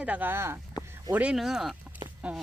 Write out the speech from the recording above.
에다가 올해는.